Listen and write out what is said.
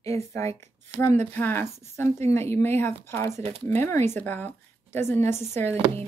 is like from the past, something that you may have positive memories about. Doesn't necessarily mean